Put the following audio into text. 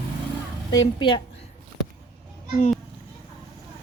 เต็มเปียะ